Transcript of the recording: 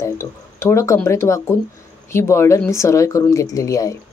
येतो. थोडं कमरेत वाकून ही बॉर्डर मी सरळ करून घेतलेली आहे.